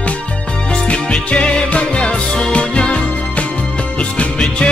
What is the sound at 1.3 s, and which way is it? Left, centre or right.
Music, centre.